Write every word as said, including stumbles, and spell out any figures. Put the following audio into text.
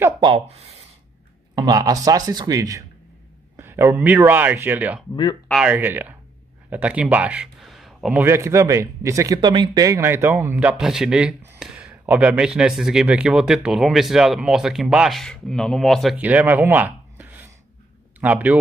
Pica-pau. Vamos lá, Assassin's Creed. É o Mirage ali, ó. Mirage ali, ó. Já tá aqui embaixo. Vamos ver aqui também. Esse aqui também tem, né? Então já platinei. Obviamente, né? Esses games aqui eu vou ter tudo. Vamos ver se já mostra aqui embaixo. Não, não mostra aqui, né? Mas vamos lá. Abriu.